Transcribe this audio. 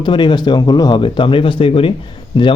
পারি, এই পাশ থেকে অঙ্ক করলেও হবে। তো আমরা এই পাশ থেকে করি। যেমন।